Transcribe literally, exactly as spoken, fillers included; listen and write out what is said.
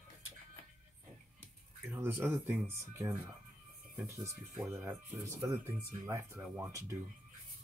You know, there's other things, again, I mentioned this before, that I, there's other things in life that I want to do.